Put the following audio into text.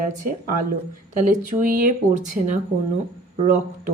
আছে আলো। তাহলে চুইয়ে পড়ছে না কোনো রক্ত।